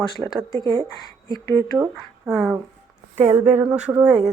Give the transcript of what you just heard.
মশলাটার থেকে একটু একটু তেল বেরোনো শুরু হয়ে গেছে।